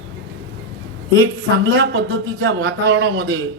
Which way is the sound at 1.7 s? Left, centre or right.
Right.